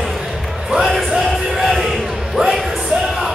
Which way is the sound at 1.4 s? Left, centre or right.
Centre.